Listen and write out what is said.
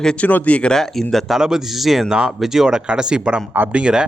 H Vinod இயக்கிற இந்த தளபதி சிசியன் தான் விஜயோட கடைசி படம் அப்படிங்கிற.